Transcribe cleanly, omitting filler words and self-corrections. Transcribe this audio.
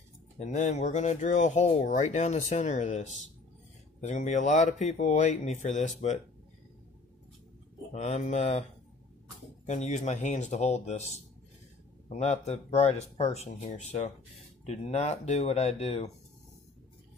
And then we're going to drill a hole right down the center of this. There's going to be a lot of people who hate me for this, but I'm going to use my hands to hold this. I'm not the brightest person here, so do not do what I do.